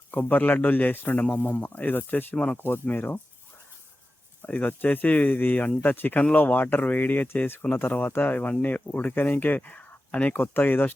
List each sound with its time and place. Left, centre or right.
0.1 s a man's voice: left
2.3 s speech: centre
2.6 s a man's voice: left
4.4 s a man's voice: left
10.3 s a man's voice: left